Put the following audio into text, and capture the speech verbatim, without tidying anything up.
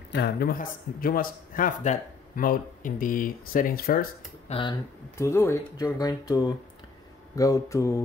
Um, you must you must have that mode in the settings first, and to do it, you're going to go to.